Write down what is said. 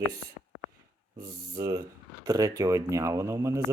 Десь з третього дня воно в мене.